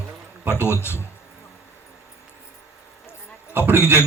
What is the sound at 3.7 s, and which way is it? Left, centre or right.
Speech, left.